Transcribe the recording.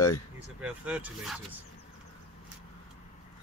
He's about 30 litres.